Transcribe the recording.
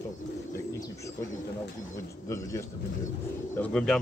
Jak nikt nie przyszkodził, to nawet i do 20 będzie. Ja zgłębiam.